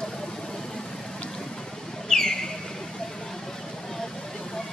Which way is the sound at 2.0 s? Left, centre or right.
Left.